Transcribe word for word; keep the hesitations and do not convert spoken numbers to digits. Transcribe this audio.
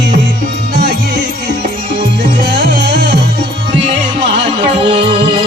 नाही गेली मुलग प्रेमान.